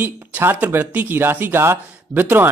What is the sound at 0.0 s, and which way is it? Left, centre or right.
Speech, right.